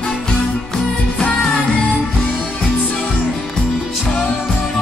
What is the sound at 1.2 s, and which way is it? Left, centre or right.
Music, centre.